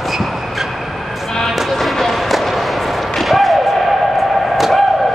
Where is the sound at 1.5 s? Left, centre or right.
Centre.